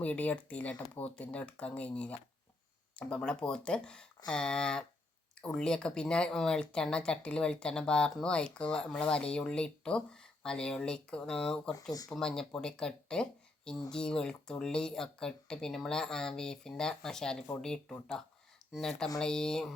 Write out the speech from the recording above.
Video എടുത്തില്ല കേട്ടോ, പോത്തിന്റെ എടുക്കാൻ കഴിഞ്ഞില്ല. അപ്പോൾ നമ്മളെ പോത്ത് ഉള്ളിയൊക്കെ പിന്നെ വെളിച്ചെണ്ണ ചട്ടിയിൽ വെളിച്ചെണ്ണ പാർന്നു. അതിക്ക് നമ്മളെ വലിയുള്ളി ഇട്ടു. വലിയുള്ളിക്ക് കുറച്ച് ഉപ്പും മഞ്ഞൾപ്പൊടിയൊക്കെ ഇട്ട് ഇഞ്ചി വെളുത്തുള്ളി ഒക്കെ ഇട്ട് പിന്നെ നമ്മളെ ബീഫിന്റെ മസാലപ്പൊടി ഇട്ടു കേട്ടോ. എന്നിട്ട് നമ്മളെ ഈ.